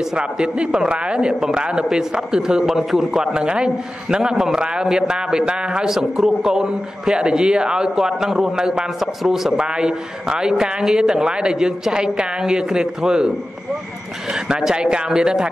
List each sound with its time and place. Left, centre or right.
0.0 s a man's voice: centre
2.6 s a man's voice: centre
3.1 s a man's voice: centre
5.9 s a man's voice: centre
9.6 s a man's voice: centre
14.3 s a man's voice: centre